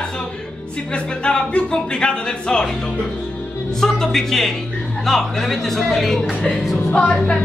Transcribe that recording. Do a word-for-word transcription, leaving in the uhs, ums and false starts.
Si prospettava più complicato del solito. Sotto bicchieri. No, veramente sono quelli. Porca.